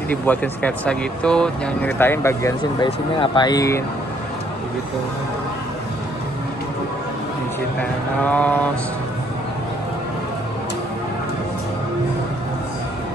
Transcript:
Dibuatin sketsa gitu yang nyeritain bagian scene by scene ngapain gitu. Ini si Thanos.